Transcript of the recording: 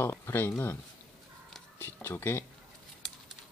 프레임은 뒤쪽에.